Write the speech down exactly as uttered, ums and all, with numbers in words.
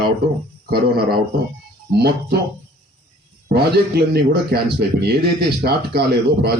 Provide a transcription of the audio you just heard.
రావటం, కరోనా రావటం, మొత్తం ప్రాజెక్టులన్నీ కూడా క్యాన్సిల్ అయిపోయినాయి. ఏదైతే స్టార్ట్ కాలేదో ప్రాజెక్ట్.